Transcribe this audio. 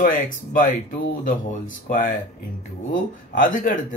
So x by 2 the whole square into அதுக்கு அடுத்து.